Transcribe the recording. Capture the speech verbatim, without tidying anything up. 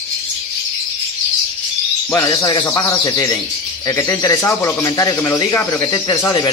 Bueno, ya sabe que esos pájaros se ceden. El que esté interesado, por los comentarios que me lo diga, pero que esté interesado de verdad.